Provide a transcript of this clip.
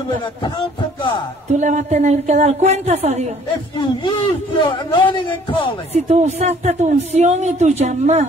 An account to God. Tú le vas a tener que dar cuentas a Dios. If you used your anointing and calling Si tú usaste tu unción y tu llamado.